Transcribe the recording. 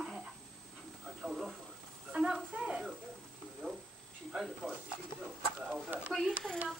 I told her off for it. And that was it? Yeah, she was ill. She paid the price, but she was ill for the whole day. But you think that's